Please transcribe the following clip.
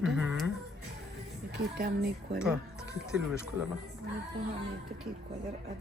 Угу. Який темний колір. Так, такий ти любиш кольор. Непоганий такий колір. А